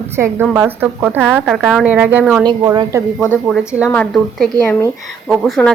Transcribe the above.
হচ্ছে একদম বাস্তব কথা। তার কারণ এর আগে আমি অনেক বড় একটা বিপদে পড়েছিলাম, আর দূর থেকেই আমি গোপুসোনা।